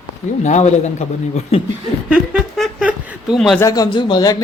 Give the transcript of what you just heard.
એવું ના બોલે, તને ખબર નહીં પડી. તું મજાક સમજુ, મજાક.